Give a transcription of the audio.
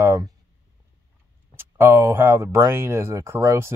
Oh, how the brain is a corrosive.